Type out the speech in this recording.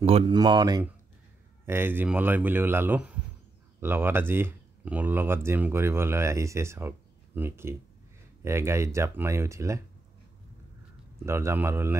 Good morning. এই জিমলৈ বুলি ওলালোঁ। লগত আজি মোৰ লগত জিম কৰিবলৈ আহিছে, চাওক মিকি। এই গাড়ীত জাপ মাৰি উঠিলে। দৰ্জা মাৰোনে।